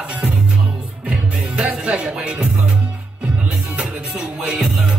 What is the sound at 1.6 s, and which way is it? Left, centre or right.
Music, right.